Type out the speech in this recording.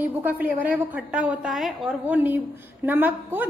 नींबू का फ्लेवर है वो खट्टा होता है और वो नमक को